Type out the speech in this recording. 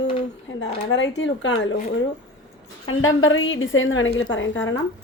എന്താ പറയുക, വെറൈറ്റി ലുക്കാണല്ലോ, ഒരു കണ്ടംപററി ഡിസൈൻ എന്ന് വേണമെങ്കിൽ പറയാം. കാരണം